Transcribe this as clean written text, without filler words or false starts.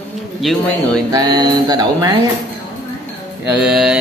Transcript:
Với mấy người ta đổi máy á. Rồi.